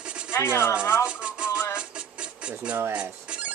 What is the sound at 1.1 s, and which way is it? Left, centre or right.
Music, centre.